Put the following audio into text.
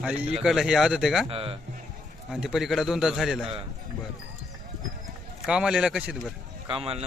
आणि इकडला हे आदत आहे का? हा. आणि ते पलीकडे दोन तास झालेला आहे. हा. बरं, कामाला कसे आहेत बरं? कामाला.